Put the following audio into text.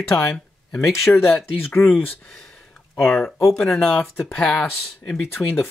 Time and make sure that these grooves are open enough to pass in between the